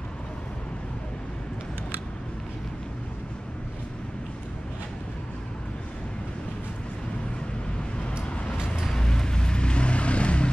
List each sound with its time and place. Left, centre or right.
8.9 s vehicle: centre